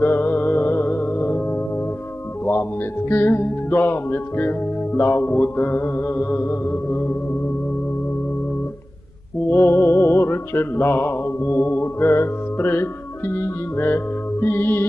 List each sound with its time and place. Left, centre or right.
0.0 s music: left
3.1 s music: left
9.5 s music: left